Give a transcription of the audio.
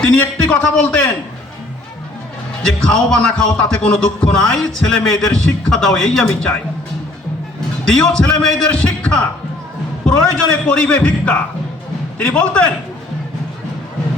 তিনি একটি কথা বলতেন যে খাও বা না খাও তাতে কোনো দুঃখ নাই, ছেলে মেয়েদের শিক্ষা দাও, এই আমি চাই। দিও ছেলে মেয়েদের শিক্ষা, প্রয়োজনে করিবে ভিক্ষা। তিনি বলতেন।